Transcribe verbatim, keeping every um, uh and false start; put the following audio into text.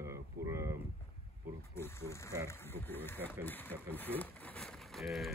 Pour, pour, pour, pour faire beaucoup, certaines, certaines choses. Et